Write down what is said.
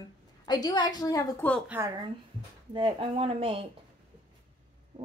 I do actually have a quilt pattern that I want to make.